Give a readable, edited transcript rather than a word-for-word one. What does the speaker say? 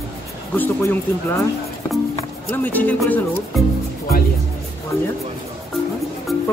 Gusto ko yung timpla. Alam, may chicken pala sa loob. Tuwalya. Tuwalya?